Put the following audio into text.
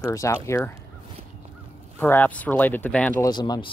Out here, perhaps related to vandalism. I'm